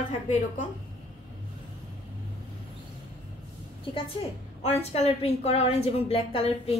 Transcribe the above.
থাকবে এরকম, ঠিক আছে? Orange colour print করা, অরেঞ্জ এবং black colour print.